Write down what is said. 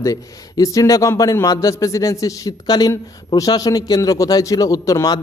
East India কোম্পানির মাদ্রাজ প্রেসিডেন্সির শীতকালীন প্রশাসনিক কেন্দ্র কোথায় ছিল? উত্তর।